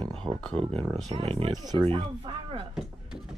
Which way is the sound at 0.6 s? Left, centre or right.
Right.